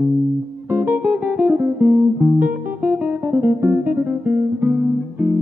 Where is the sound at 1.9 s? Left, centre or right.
Centre.